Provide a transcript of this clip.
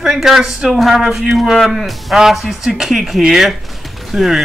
Think I still have a few asses to kick here. So here we